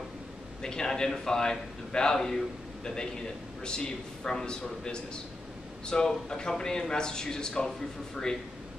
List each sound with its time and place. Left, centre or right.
0.6 s a man's voice: centre